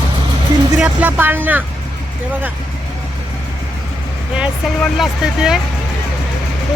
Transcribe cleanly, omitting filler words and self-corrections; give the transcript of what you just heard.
पिंजऱ्यातला पाळणा, हे बघा, सलवडला असते ते.